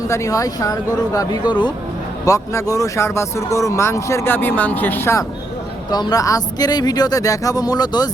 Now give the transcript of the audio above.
আমদানি হয় ষাঁড় গরু, গাভী গরু, বকনা গরু, ষাঁড় বাছুর গরু, মাংসের গাভী, মাংসের ষাঁড়। তো আমরা আজকের এই ভিডিওতে দেখাবো মূলত।